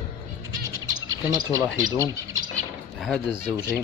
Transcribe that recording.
كما تلاحظون هذا الزوجين.